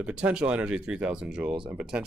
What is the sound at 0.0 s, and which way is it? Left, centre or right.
Speech, centre.